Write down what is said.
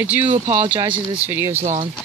I do apologize if this video is long.